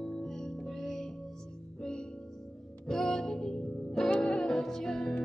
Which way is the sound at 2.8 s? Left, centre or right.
Centre.